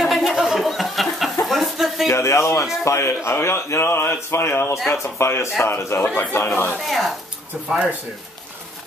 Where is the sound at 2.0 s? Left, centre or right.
Left.